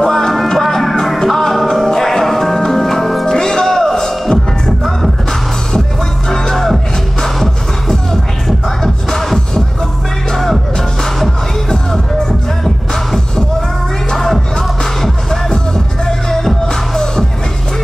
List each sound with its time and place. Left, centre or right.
0.0 s music: centre
3.3 s music: centre
6.2 s music: centre
11.7 s music: centre
16.1 s music: centre